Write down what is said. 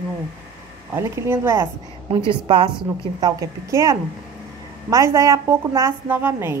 Olha que lindo essa. Muito espaço no quintal que é pequeno, mas daí a pouco nasce novamente.